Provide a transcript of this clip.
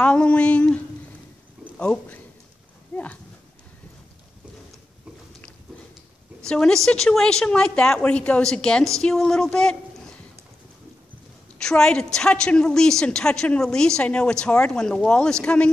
Following. Oh, yeah. So in a situation like that where he goes against you a little bit, try to touch and release and touch and release. I know it's hard when the wall is coming.